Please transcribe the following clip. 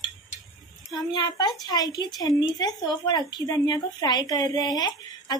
हम यहाँ पर छाई की छन्नी से सौंफ और अक्खी धनिया को फ्राई कर रहे हैं।